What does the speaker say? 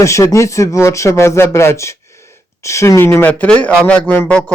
Średnicy było trzeba zebrać 3 mm, a na głęboko.